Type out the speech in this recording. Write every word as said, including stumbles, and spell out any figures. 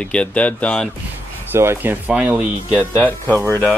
To get that done so I can finally get that covered up.